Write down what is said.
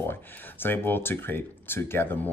So I'm able to gather more.